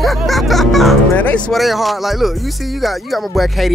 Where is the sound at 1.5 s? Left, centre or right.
Centre.